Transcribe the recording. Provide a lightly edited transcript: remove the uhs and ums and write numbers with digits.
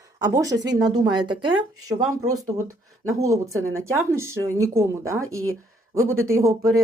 Або щось він надумає таке, що вам просто от на голову це не натягнеш нікому, да, і ви будете його.